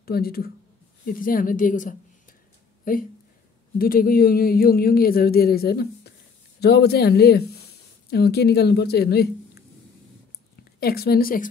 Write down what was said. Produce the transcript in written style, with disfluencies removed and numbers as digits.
22 यति चाहिँ हामीलाई दिएको छ है। दुइटैको young young young एजहरू दिएर छ, होइन? र अब चाहिँ हामीले के निकाल्नुपर्छ हेर्नु है। X minus x.